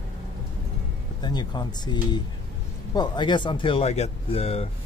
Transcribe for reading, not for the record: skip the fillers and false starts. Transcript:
But then you can't see, well, I guess until I get the